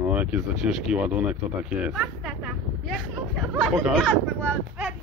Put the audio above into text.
No, jak jest za ciężki ładunek, to tak jest. Patrz, tata, jak muszę Pokaż.